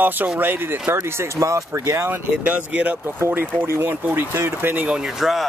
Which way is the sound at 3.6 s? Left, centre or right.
Right.